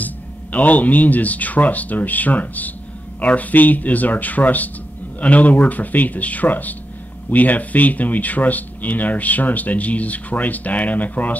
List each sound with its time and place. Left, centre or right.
0.0 s speech: left